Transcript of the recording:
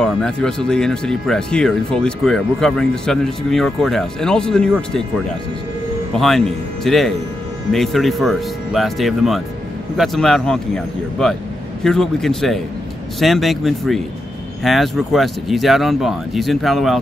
Matthew Russell Lee, Inner City Press, here in Foley Square. We're covering the Southern District of New York Courthouse and also the New York State courthouses. Behind me, today, May 31st, last day of the month. We've got some loud honking out here, but here's what we can say. Sam Bankman-Fried has requested, he's out on bond, he's in Palo Alto.